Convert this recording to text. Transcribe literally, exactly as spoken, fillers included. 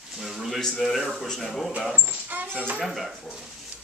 When the release of that air pushing that bullet out, sends the gun back forward.